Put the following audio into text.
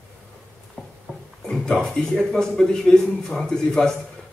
Und darf ich etwas über dich wissen? Fragte sie fast.